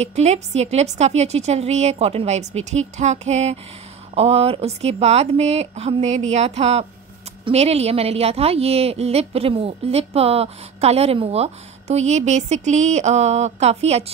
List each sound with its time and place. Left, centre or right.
0.0 s a woman's voice: right